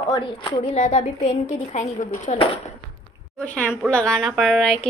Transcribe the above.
और ये चूड़ी लाया था, अभी पहन के दिखाएंगे गुड्डू। चलो वो शैम्पू लगाना पड़ रहा है कि।